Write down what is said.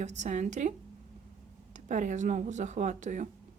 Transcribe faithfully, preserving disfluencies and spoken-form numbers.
В центрі. Тепер я знову захватую.